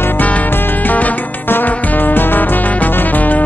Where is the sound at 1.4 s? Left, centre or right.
Left.